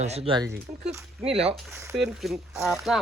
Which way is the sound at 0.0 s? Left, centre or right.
Right.